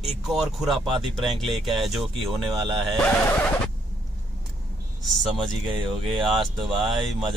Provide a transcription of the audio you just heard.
एक और खुरापाती प्रैंक लेके आया जो कि होने वाला है, समझ ही गए होगे। आज तो भाई मजा।